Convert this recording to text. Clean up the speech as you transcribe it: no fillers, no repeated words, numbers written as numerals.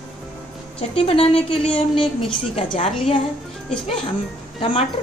चटनी बनाने के लिए हमने एक मिक्सी का जार लिया है। इसमें हम टमाटर